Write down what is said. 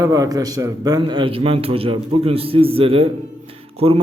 Merhaba arkadaşlar, ben Ercüment Hoca. Bugün sizlere koruma